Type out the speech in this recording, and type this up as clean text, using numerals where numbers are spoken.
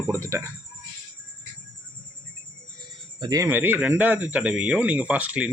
கொடுத்துட்டேன். அதேமாதிரி ரெண்டாவது தடவையும் நீங்கள் ஃபாஸ்ட் க்ளீன்.